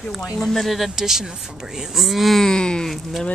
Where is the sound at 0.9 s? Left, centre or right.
Centre.